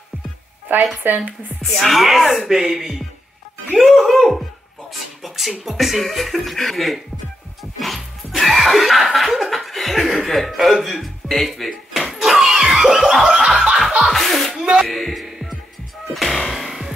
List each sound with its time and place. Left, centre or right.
1.0 s speech: right
1.6 s chuckle: centre
2.4 s music: centre
3.7 s chuckle: centre
5.2 s beatboxing: centre
5.6 s chuckle: centre
7.8 s laughter: centre
10.2 s speech: centre
11.4 s music: centre; by 13.7 s right
14.0 s music: centre
14.8 s speech: centre
16.2 s music: centre